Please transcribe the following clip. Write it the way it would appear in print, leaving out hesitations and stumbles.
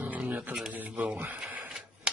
У меня тогда здесь был.